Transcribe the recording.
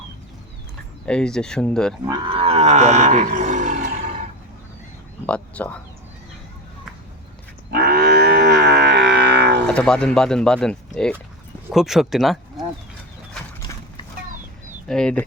এই যে সুন্দর কোয়ালিটির বাচ্চা। আচ্ছা, বাঁধেন বাঁধেন বাঁধেন। এ খুব শক্তি না? এই।